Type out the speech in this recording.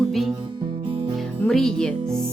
Мріє.